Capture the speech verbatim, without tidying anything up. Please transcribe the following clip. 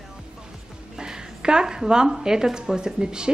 Как вам этот способ? Напишите.